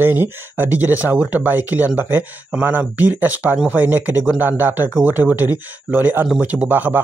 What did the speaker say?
Ni Didier Deschamps wërta bàyyi Kylian Mbappé maanaam biir Espagne mu fay nekk di gondaan daata ak wëtër wëtëri, loolu ànduma ci bu baax a baax.